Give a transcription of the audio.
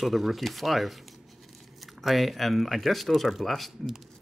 The Rookie 5. I guess those are blast.